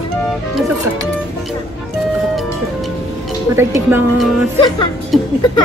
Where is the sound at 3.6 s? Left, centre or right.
Centre.